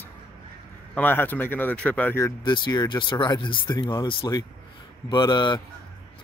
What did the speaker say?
I might have to make another trip out here this year just to ride this thing, honestly. But